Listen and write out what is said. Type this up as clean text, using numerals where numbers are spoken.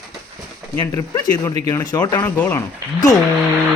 ഞാൻ ഡ്രിബിൾ ചെയ്തുകൊണ്ടിരിക്കുകയാണ്. ഷോട്ടാണോ ഗോളാണോ? ഗോൾ!